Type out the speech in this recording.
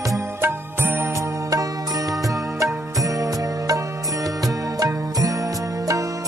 (no speech)